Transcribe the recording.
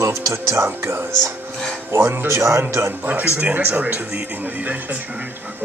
Of Tatankas. One John Dunbar stands up to the Indians.